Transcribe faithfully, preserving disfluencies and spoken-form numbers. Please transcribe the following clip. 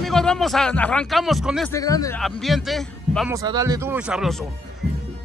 Amigos, vamos a, arrancamos con este gran ambiente. Vamos a darle duro y sabroso.